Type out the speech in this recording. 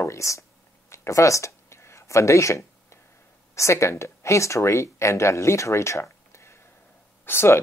The first, foundation. Second, history and literature. Third,